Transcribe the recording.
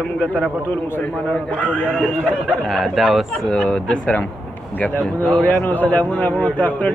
موږ د طرفه ټول مسلمانانو ته، ټول یارانو. دا اوس د سره ګپ. سلامونه وروریانو، سلامونه وروڼو ته. اختر.